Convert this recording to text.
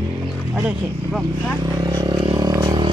Olha, gente, vamos lá?